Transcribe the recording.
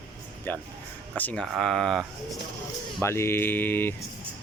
Yan. Kasi nga, bali.